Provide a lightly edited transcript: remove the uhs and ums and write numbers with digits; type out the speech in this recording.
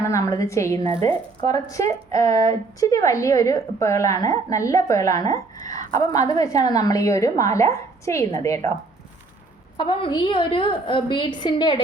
നമ്മളിത് ചെയ്യുന്നത്. കുറച്ച് ഇച്ചിരി വലിയൊരു പേളാണ്, നല്ല പേളാണ്. അപ്പം അത് വെച്ചാണ് നമ്മൾ ഈ ഒരു മാല ചെയ്യുന്നത് കേട്ടോ. അപ്പം ഈ ഒരു ബീഡ്സിന്റെ